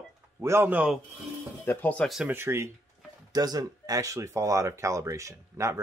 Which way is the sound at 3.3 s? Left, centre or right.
Right.